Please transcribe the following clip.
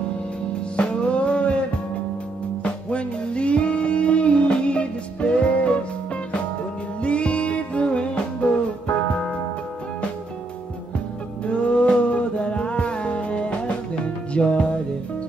So if when you leave this place, when you leave the rainbow, know that I have enjoyed it.